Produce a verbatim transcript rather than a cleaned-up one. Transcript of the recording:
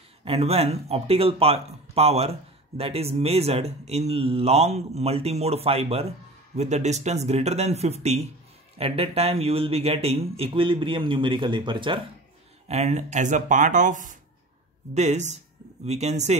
And when optical power that is measured in long multimode fiber with the distance greater than fifty, at that time you will be getting equilibrium numerical aperture. And as a part of this, we can say